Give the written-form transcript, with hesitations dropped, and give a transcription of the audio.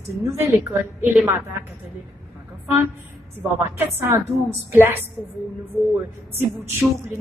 C'est une nouvelle école élémentaire catholique francophone qui va avoir 412 places pour vos nouveaux petits bouts de chou, pour les